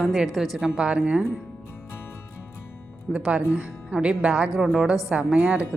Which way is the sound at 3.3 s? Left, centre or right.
Right.